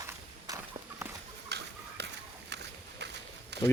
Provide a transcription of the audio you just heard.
So.